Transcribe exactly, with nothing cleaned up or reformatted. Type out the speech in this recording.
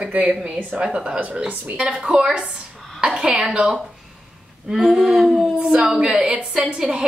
Gave me, so I thought that was really sweet. And of course, a candle. Mm, so good. It's scented.